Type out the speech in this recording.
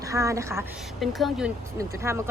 1.5 นะคะ เป็นเครื่องยนต์ 1.5 มันก็